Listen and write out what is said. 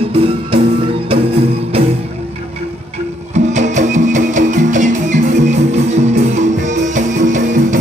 (no speech)